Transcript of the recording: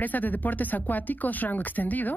Empresa de deportes acuáticos Rango Extendido.